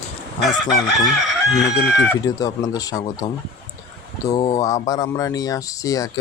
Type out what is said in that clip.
আসসালামু আলাইকুম, নতুন একটি ভিডিওতে আপনাদের স্বাগতম। তো আবার আমরা নিয়ে আসছি।